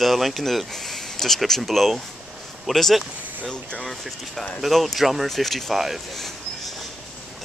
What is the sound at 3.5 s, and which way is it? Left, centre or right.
Speech, centre.